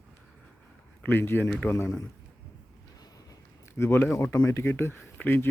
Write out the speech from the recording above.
Clean ചെയ്യാനായിട്ട് വന്നതാണ്. ഇതുപോലെ ഓട്ടോമാറ്റിക്കായിട്ട് ക്ലീൻ.